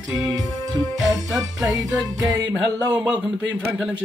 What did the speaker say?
Team to ever play the game. Hello and welcome to Being Frank on